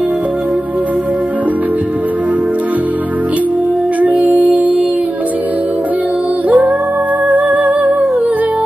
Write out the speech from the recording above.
In dreams you will lose.